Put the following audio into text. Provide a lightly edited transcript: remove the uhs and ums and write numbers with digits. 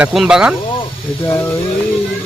কোন বাগান? এটা ওই।